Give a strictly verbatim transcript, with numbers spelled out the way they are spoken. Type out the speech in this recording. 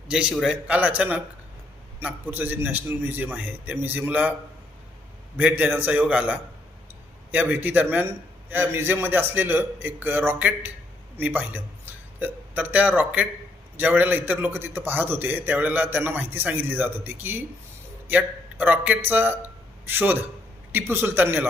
जय शिवराय. काल अचानक नागपूरचं जे नॅशनल म्युझियम आहे, त्या म्युझियमला भेट देण्याचा योग आला. या भेटीदरम्यान त्या म्युझियममध्ये असलेलं एक रॉकेट मी पाहिलं. तर त्या रॉकेट ज्या वेळेला इतर लोक तिथं पाहत होते, त्यावेळेला त्यांना माहिती सांगितली जात होती की या रॉकेटचा शोध टिपू सुलतानने लावला.